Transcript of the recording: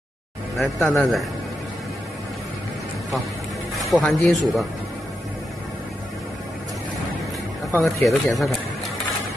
来蛋蛋仔，好，不含金属的，来放个铁的检测看。